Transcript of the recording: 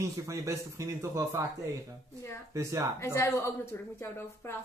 Vriendje van je beste vriendin toch wel vaak tegen. Ja. Dus ja. En zij wil ook natuurlijk met jou erover praten.